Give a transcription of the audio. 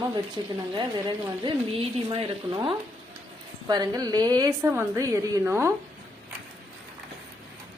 வச்சுக்கணுங்க. விறகு வந்து மீடியமாக இருக்கணும். பாருங்க, லேசாக வந்து எரியணும்.